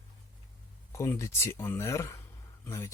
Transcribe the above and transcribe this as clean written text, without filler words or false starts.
Кондиціонер. Навіть.